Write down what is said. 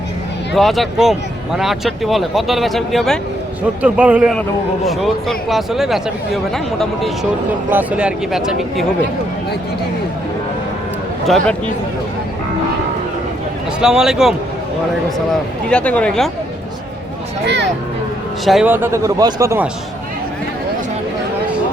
2000 কম, মানে 68 বলে। কত হলে বেচা বিক্রি হবে? 70 পার হলে আনা দেবো বাবা। 70 প্লাস হলে বেচা বিক্রি হবে না, মোটামুটি 70 প্লাস হলে আর কি বেচা বিক্রি হবে। জয়পুরহাট কি? আসসালামু আলাইকুম। ওয়ালাইকুম সালাম। কি জাতে করে এগুলা? শাহিওয়াল জাতে করে। বয়স কত মাস?